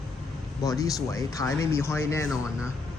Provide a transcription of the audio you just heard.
บอดี้สวยท้ายไม่มีห้อยแน่นอนนะ